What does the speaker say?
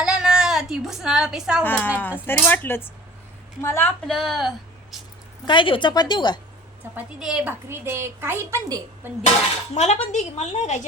मला ना ती भुसनाळा पैसा आवडत नाही तसलं. तरी वाटलंच. मला आपलं. काय देऊ? चपाती देऊ का? चपाती दे, भाकरी दे, काही पण दे, पण दे आता. मला पण दे की, मला नाही काय.